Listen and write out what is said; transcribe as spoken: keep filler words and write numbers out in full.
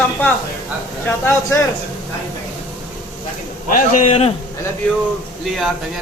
Tampa. Shout out, sir. Ayan si ano. I love you, Leah. Tanya.